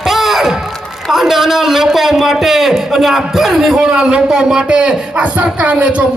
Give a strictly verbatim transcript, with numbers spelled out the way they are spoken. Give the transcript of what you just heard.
પણ આ નાના લોકો માટે અને આ ઘર વિહોણા લોકો માટે આ સરકારને જો.